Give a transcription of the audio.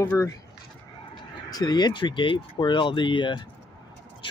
Over to the entry gate where all the